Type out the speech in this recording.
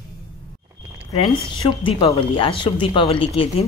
Friends, शुभ दीपावली। आज शुभ दीपावली के दिन।